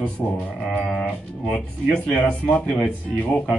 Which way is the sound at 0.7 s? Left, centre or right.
Centre.